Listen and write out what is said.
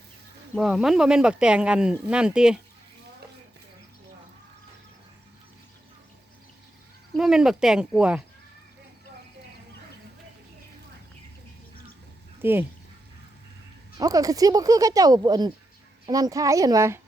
บ่มันบ่แม่นบักแตงอันนั่นติ บ่แม่นบักแตงกัว ติ เอาก็คือซื้อบ่คือเขาเจ้าอันนั้นขายเห็นว่า